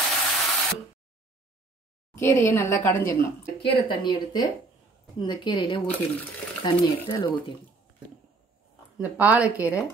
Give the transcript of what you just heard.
கீரையை நல்லா கடைஞ்சிடணும். கீரை தண்ணி எடுத்து இந்த கீரையிலே ஊற்றிடணும். தண்ணி எடுத்து அதில் ஊற்றிடணும். இந்த பாலக்கீரை.